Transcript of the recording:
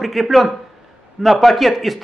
Прикреплен на пакет из